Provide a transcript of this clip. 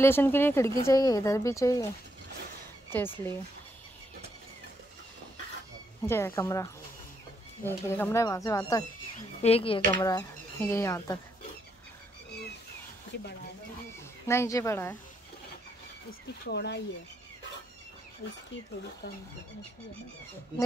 Ventilation के लिए खिड़की चाहिए, इधर भी चाहिए, तो इसलिए। ये है कमरा, एक ये कमरा है वहाँ से वहाँ तक, एक ये कमरा है ये यहाँ तक। ये बड़ा है। नहीं ये बड़ा है, इसकी चौड़ाई है, इसकी थोड़ी कम ऐसी है ना।